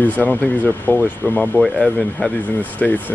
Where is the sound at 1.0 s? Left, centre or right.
Centre.